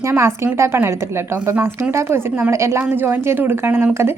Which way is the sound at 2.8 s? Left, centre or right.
Right.